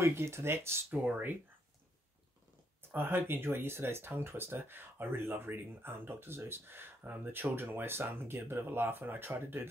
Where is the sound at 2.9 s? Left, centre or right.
Right.